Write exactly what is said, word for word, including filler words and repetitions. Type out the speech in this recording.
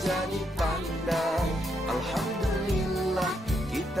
Jadi pandai, alhamdulillah kita.